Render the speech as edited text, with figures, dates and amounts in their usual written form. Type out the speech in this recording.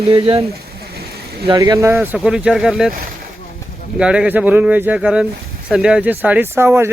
नियोजन जाडग्यांना सखोल विचार करलेत, गाड्या कशा भरून व्हायच्या, कारण संध्याकाळचे 6:30 वाजले.